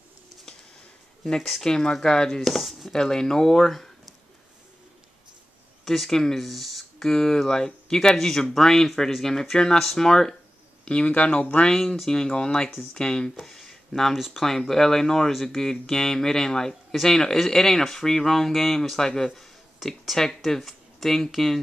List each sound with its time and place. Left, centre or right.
1.6 s speech: centre
2.4 s speech: centre
2.9 s speech: centre
5.9 s speech: centre
6.4 s a sound: centre
7.1 s speech: centre
11.1 s speech: left
11.6 s speech: centre
13.4 s a sound: centre
14.1 s speech: centre
14.4 s speech: centre
19.3 s a sound: centre
20.2 s speech: centre